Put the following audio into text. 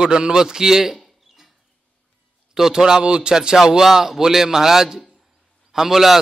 को दंडवत किए तो थोड़ा बहुत चर्चा हुआ। बोले महाराज, हम बोला।